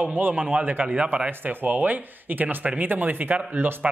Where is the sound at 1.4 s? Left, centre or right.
Right.